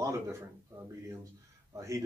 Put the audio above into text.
Lot of different mediums. He